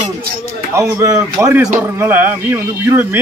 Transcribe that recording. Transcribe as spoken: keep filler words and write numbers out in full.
அவங்க ஃபாரினர்ஸ் வர்றதுனால மீன் வந்து உயிரோட.